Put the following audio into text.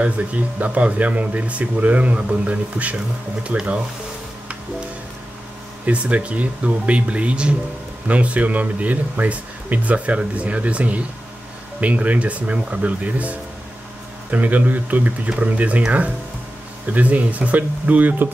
Esse aqui, dá pra ver a mão dele segurando a bandana e puxando, ficou muito legal. Esse daqui, do Beyblade, não sei o nome dele, mas me desafiaram a desenhar, eu desenhei. Bem grande assim mesmo o cabelo deles. Se não me engano, o YouTube pediu pra me desenhar. Eu desenhei. Se não foi do YouTube,